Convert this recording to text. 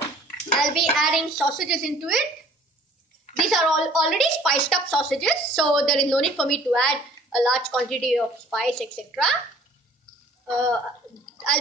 I'll be adding sausages into it. These are all already spiced up sausages, so there is no need for me to add a large quantity of spice, etc. I'll